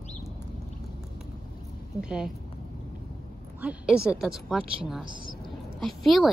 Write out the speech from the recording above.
Okay. What is it that's watching us? I feel it.